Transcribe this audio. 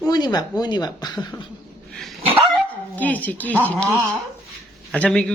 উনি বাপ, উনি বাপ, কি হয়েছে, কি হয়েছে, কি হয়েছে? আচ্ছা, মিকু।